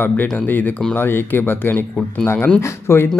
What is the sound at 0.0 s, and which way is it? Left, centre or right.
Speech, left.